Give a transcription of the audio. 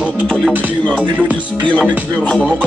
Калибрина, и люди спинами кверху, ну.